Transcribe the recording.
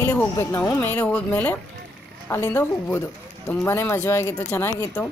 ಮೇಲೆ ಹೋಗ್ಬೇಕು ನಾವು. ಮೇಲೆ ಹೋದ್ಮೇಲೆ ಅಲ್ಲಿಂದ ಹೋಗ್ಬೋದು. ತುಂಬಾ ಮಜವಾಗಿತ್ತು, ಚೆನ್ನಾಗಿತ್ತು.